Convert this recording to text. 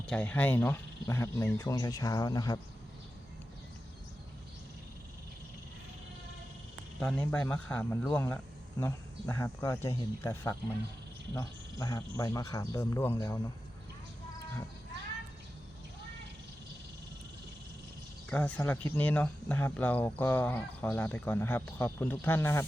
ใจให้เนาะนะครับ ในช่วงเช้าๆนะครับ ตอนนี้ใบมะขามมันร่วงแล้วเนาะนะครับ ก็จะเห็นแต่ฝักมันเนาะนะครับ ใบมะขามเริ่มร่วงแล้วเนาะ ครับ ก็สำหรับคลิปนี้เนาะนะครับ เราก็ขอลาไปก่อนนะครับ ขอบคุณทุกท่านนะครับ